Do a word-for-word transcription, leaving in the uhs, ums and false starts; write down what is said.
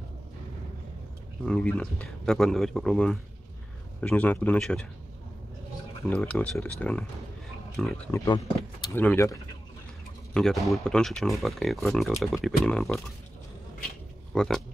Не видно. Так, ладно, давайте попробуем. Даже не знаю, откуда начать. Давайте вот с этой стороны. Нет, не то. Возьмем медиатор. Медиатор будет потоньше, чем лопатка. И аккуратненько вот так вот приподнимаем платку. Плата.